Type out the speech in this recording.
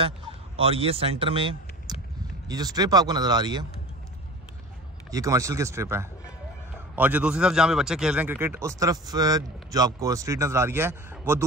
और ये सेंटर में ये जो स्ट्रिप आपको नज़र आ रही है ये कमर्शियल की स्ट्रिप है। और जो दूसरी तरफ जहाँ पे बच्चे खेल रहे हैं क्रिकेट, उस तरफ जो आपको स्ट्रीट नज़र आ रही है वो।